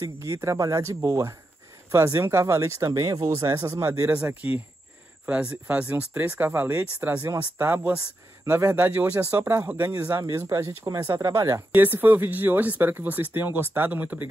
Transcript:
Conseguir trabalhar de boa. Fazer um cavalete também, eu vou usar essas madeiras aqui. Fazer uns 3 cavaletes, trazer umas tábuas. Na verdade, hoje é só para organizar mesmo, para a gente começar a trabalhar. E esse foi o vídeo de hoje, espero que vocês tenham gostado. Muito obrigado.